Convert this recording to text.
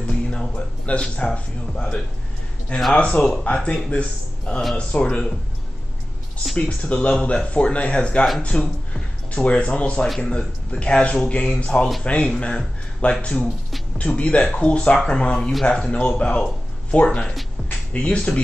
You know, but that's just how I feel about it. And also, I think this sort of speaks to the level that Fortnite has gotten to where it's almost like in the casual games Hall of Fame, man. Like, to be that cool soccer mom, you have to know about Fortnite. It used to be